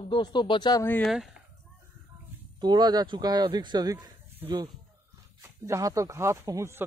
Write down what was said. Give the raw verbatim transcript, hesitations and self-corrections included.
दोस्तों बचा नहीं है, तोड़ा जा चुका है अधिक से अधिक, जो जहाँ तक हाथ पहुँच सकता।